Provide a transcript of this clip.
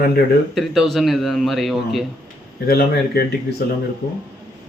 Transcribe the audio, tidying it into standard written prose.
100. 3000 இது மாதிரி. ஓகே. இதெல்லாமே இருக்குது. ஆன்டிக் பீஸ் எல்லாமே இருக்கும்.